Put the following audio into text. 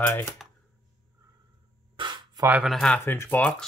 5.5 inch box.